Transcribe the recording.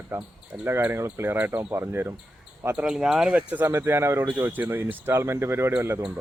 എല്ലാ കാര്യങ്ങളും ക്ലിയർ ആയിട്ട് അവൻ പറഞ്ഞു തരും. മാത്രമല്ല, ഞാൻ വെച്ച സമയത്ത് ഞാൻ അവരോട് ചോദിച്ചിരുന്നു, ഇൻസ്റ്റാൾമെൻറ്റ് പരിപാടി വല്ലതുണ്ടോ?